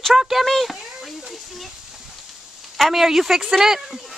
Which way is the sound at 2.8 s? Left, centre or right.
Centre.